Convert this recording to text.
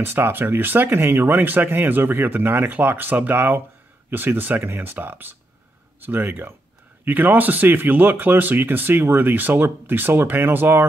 Stops there. Your second hand, your running second hand is over here at the 9 o'clock subdial. You'll see the second hand stops. So there you go. You can also see, if you look closely, you can see where the solar panels are.